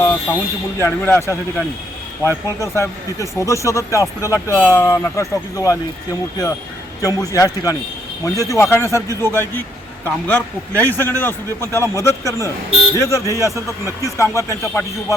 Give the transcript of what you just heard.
सावंतची मुलगी ॲडमिट आहे अशा अशा ठिकाणी. वायफळकर साहेब तिथे शोधत शोधत त्या हॉस्पिटलला नटराज टॉकीजवळ आले, चेंबूर ह्याच ठिकाणी. म्हणजे ती वाखाणण्यासारखी जोग आहे की कामगार कुठल्याही संघटनेत असू दे, पण त्याला मदत करणं हे जर ध्येय असेल तर नक्कीच कामगार त्यांच्या पाठीशी उभा.